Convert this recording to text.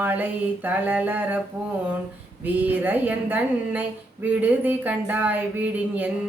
மாலை தளலற பூண் வீரையன் தன்னை விடுதி கண்டாய் விடின் என்.